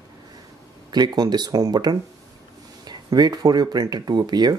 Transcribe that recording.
Click on this home button. Wait for your printer to appear.